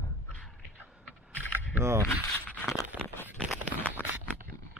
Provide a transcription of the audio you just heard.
No.